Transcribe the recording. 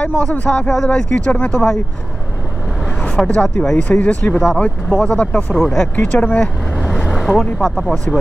मौसम साफ है, अदरवाइज कीचड़ में तो भाई फट जाती भाई, सीरियसली बता रहा हूँ, बहुत ज़्यादा टफ रोड है, कीचड़ में हो नहीं पाता पॉसिबल।